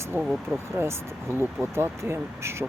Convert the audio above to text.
Слово про хрест глупота тим, що